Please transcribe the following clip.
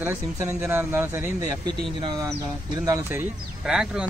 இதில் சிம்சன் இன்ஜினாக இருந்தாலும் சரி, இந்த எஃபிடி இன்ஜினாக இருந்தாலும் சரி, டிராக்டர் வந்து.